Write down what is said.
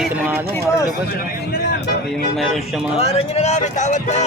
Ito mga ano, mga relo guys. Ano? May meron siya mga Tawaran nyo na lang, may tawad pa.